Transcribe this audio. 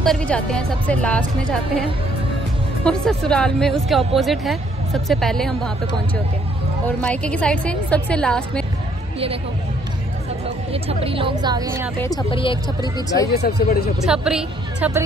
पर भी जाते हैं, सबसे लास्ट में जाते हैं, और ससुराल में उसके ऑपोजिट है, सबसे पहले हम वहाँ पे पहुँचे होते हैं, और मायके की साइड से सबसे लास्ट में। ये देखो सब लोग, ये छपरी लोग आ गए हैं यहाँ पे, छपरी एक छपरी पीछे, ये सबसे बड़ी छपरी छपरी छपरी।